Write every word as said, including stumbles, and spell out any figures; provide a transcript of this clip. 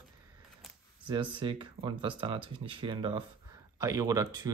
Sehr sick. Und was da natürlich nicht fehlen darf, Aerodactyl.